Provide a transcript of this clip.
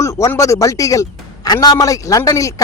9 பல்டிகள். அண்ணாமலை லண்டனில்.